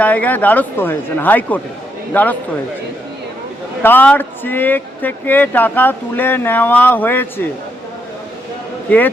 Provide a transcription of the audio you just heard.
জায়গায় দ্বারস্থ হয়েছেন, হাইকোর্টে দ্বারস্থ হয়েছেন, তার চেক থেকে টাকা তুলে নেওয়া হয়েছে। কে?